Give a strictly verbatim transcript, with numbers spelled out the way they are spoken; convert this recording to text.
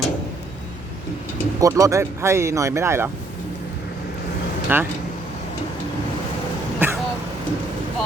กดรถให้ให้หน่อยไม่ได้เหรอ ฮะ ก็